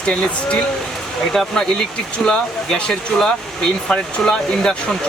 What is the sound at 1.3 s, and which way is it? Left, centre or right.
Speech, centre.